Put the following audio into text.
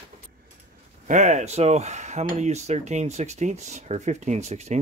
Alright, so I'm going to use 13/16 or 15/16.